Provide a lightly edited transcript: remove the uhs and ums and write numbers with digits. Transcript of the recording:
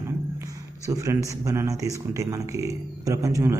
So friends, banana తీసుకుంటే మనకి ప్రపంచంలో.